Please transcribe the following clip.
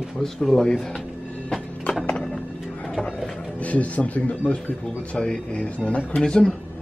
Post for the lathe. This is something that most people would say is an anachronism.